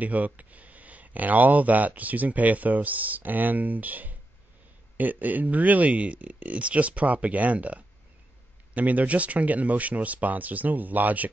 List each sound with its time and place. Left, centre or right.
0.0 s speech: right